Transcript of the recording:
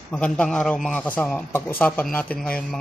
Magandang araw, mga kasama. Pag-usapan natin ngayon, mga